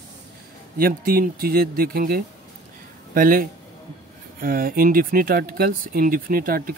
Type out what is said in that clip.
ये हम तीन चीज़ें देखेंगे। पहले indefinite articles. Indefinite article.